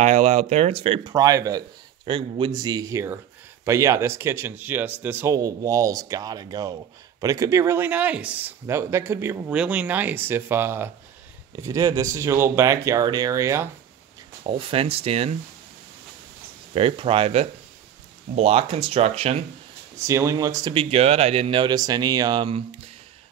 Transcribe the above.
Out there. It's very private. It's very woodsy here. But yeah, this kitchen's just, this whole wall's gotta go. But it could be really nice. That could be really nice if you did. This is your little backyard area, all fenced in. It's very private. Block construction. Ceiling looks to be good. I didn't notice any